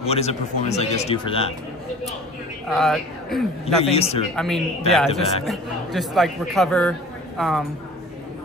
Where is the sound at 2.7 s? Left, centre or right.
Centre.